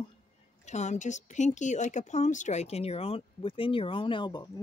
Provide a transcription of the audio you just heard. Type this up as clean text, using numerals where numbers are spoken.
Tom, just pinky like a palm strike in your own, within your own elbow.